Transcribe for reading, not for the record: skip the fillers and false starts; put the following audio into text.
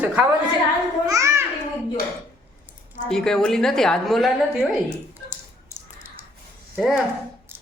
ખાવાની છે. એ કઈ ઓલી નથી, હાજમોલા નથી હોય. હે.